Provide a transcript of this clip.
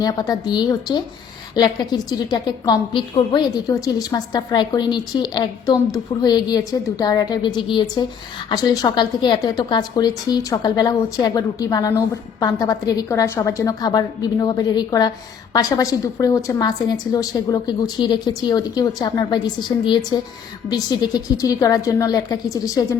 পাতা দিয়ে হচ্ছে লেটকা খিচুড়িটাকে কমপ্লিট করব। এদিকে হচ্ছে ইলিশ মাছটা ফ্রাই করে নিচ্ছি। একদম দুপুর হয়ে গিয়েছে, 2টা 2:30 বেজে গিয়েছে। আসলে সকাল থেকে এত এত কাজ করেছি। সকালবেলা হচ্ছে একবার রুটি বানানো, পান্তা ভাত রেডি করা, সবার জন্য খাবার বিভিন্নভাবে রেডি করা, পাশাপাশি দুপুরে হচ্ছে মাছ এনেছিল সেগুলোকে গুছিয়ে রেখেছি। ওদিকে হচ্ছে আপনার ভাই ডিসিশন দিয়েছে বৃষ্টি দেখে খিচুড়ি করার জন্য, লেটকা খিচুড়ি, সেই জন্য।